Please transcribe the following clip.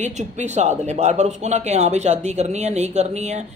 चुप्पी साध लें, बार बार उसको ना कहें हाँ भाई शादी करनी है नहीं करनी है।